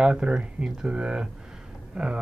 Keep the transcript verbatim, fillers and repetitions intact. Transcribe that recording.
Catheter into the uh,